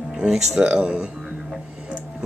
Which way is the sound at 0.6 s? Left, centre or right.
Right.